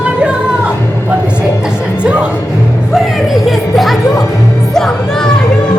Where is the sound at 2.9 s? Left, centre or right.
Centre.